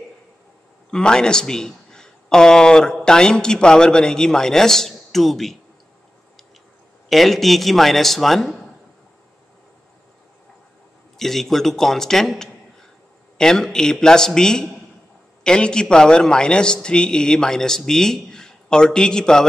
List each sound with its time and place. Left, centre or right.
0.9 s a man's voice: centre
7.1 s a man's voice: centre
11.1 s a man's voice: centre